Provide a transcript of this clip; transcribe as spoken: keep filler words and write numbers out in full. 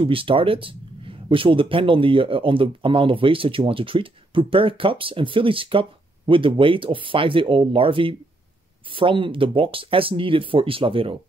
To be started, which will depend on the, uh, on the amount of waste that you want to treat. Prepare cups and fill each cup with the weight of five-day-old larvae from the box as needed for Islavero.